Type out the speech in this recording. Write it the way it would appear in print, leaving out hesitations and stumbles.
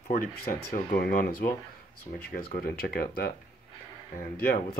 40% sale going on as well, so make sure you guys go ahead and check out that. And yeah, with